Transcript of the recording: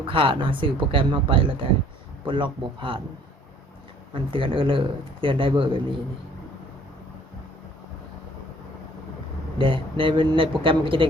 กค้านะ ซื้อโปรแกรมเฮาไปแล้วแต่ปลดล็อกบ่ผ่าน มันเตือน Error เตือน driver แบบนี้นี่เด้ ในโปรแกรมมันก็จะเด้ง